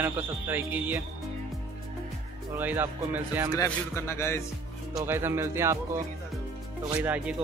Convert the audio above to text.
Channel को subscribe कीजिए। और गाइस आपको मिलते हैं, सब्सक्राइब जरूर करना गाइस। तो गाइस हम मिलते हैं आपको। तो गाइस आज को।